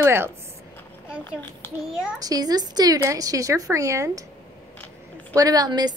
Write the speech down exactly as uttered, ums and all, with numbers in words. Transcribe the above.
Who else? And Sophia. She's a student. She's your friend. What about Miss